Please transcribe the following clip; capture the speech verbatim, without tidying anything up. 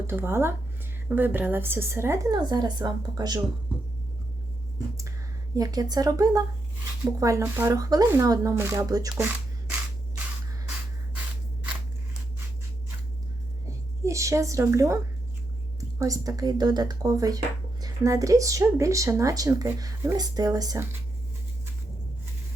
Готувала, вибрала всю середину, зараз вам покажу, як я це робила. Буквально пару хвилин на одному яблучку. І ще зроблю ось такий додатковий надріз, щоб більше начинки вмістилося.